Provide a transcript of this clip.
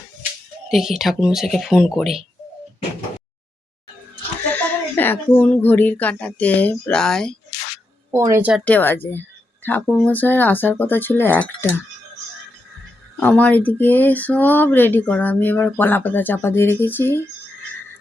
দেখি ঠাকুরমশাইকে ফোন করি। এখন ঘড়ির কাঁটাতে প্রায় 3:45 বাজে। ঠাকুরমশাইয়ের আসার কথা ছিল 1টা। আমার এদিকে সব রেডি করা। আমি এবার কলা পাতা চাপা দিয়ে রেখেছি।